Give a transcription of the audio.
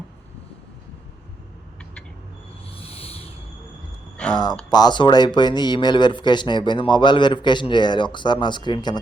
Password అయిపోయింది, email verification అయిపోయింది, mobile verification చేయాలి. ఒకసారి నా స్క్రీన్ కింద.